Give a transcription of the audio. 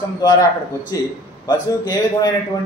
ద్వారా అక్కడికి వచ్చి పశువుకి ఏ విధమైనటువంటి